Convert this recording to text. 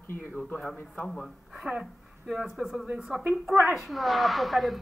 Que eu tô realmente salvando. É, e as pessoas veem só tem Crash na porcaria do